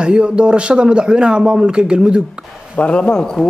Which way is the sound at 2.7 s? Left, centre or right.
Left.